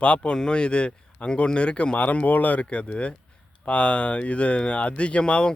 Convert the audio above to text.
பார்ப்போம். இன்னும் இது அங்கே ஒன்று இருக்குது, மரம் போல் இருக்குது. அது இது அதிகமாகவும்.